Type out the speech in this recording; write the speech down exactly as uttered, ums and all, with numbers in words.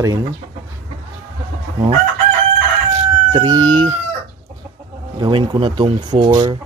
Rin. No? three. Gawin ko na tong four.